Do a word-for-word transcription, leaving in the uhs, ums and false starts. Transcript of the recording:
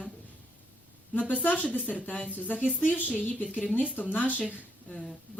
Написавши дисертацію, захистивши її під керівництвом наших е,